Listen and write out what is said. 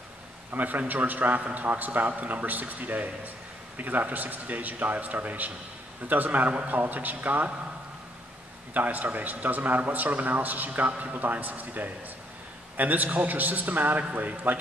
And my friend George Draffin talks about the number 60 days, because after 60 days you die of starvation. It doesn't matter what politics you've got, you die of starvation. It doesn't matter what sort of analysis you've got, people die in 60 days. And this culture systematically, like